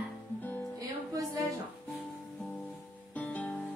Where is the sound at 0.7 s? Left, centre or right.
Right.